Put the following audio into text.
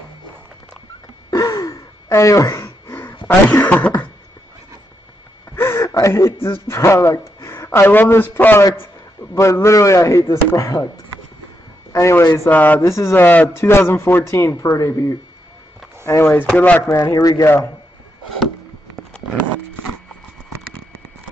Anyway, I hate this product. I love this product, but literally I hate this product. Anyways, this is a 2014 Pro Debut. Anyways, good luck, man. Here we go.